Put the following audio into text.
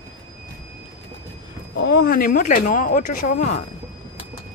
Oh, honey, mất lại nó ô cho sao hả?